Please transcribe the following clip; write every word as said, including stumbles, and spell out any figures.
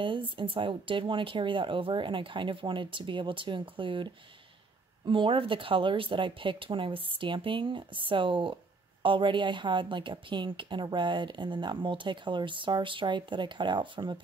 And so I did want to carry that over, and I kind of wanted to be able to include more of the colors that I picked when I was stamping. So already I had like a pink and a red, and then that multicolored star stripe that I cut out from a